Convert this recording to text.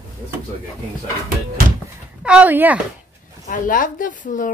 This looks like a king size bed. Oh yeah. I love the floor.